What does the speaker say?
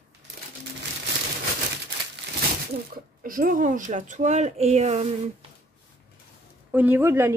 Donc, je range la toile et au niveau de la